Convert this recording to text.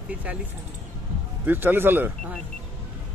30-40 साल। 30-40 साल है? हाँ।